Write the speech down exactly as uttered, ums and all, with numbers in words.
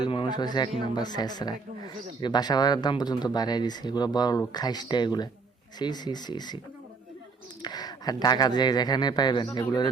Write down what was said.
মানুষ হচ্ছে এক নাম্বার শেষরা। বাসা ভাড়ার দাম পর্যন্ত বাড়াই দিছে, এগুলো বড় লোক খাইসটা এগুলো। C C C C. আর ডাকাত যে যেখানে পাইবেন এগুলো।